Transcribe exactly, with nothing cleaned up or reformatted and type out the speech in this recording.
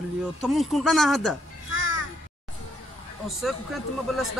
Iyo toban kun dhanaa hadda. Haa. Oo see ku keenta maba lees.